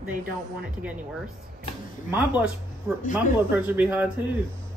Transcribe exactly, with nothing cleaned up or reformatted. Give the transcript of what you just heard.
They don't want it to get any worse. My blood, my blood pressure be high too.